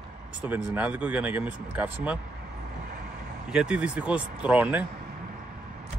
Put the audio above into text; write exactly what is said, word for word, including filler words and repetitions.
στο βενζινάδικο για να γεμίσουμε καύσιμα. Γιατί δυστυχώς τρώνε.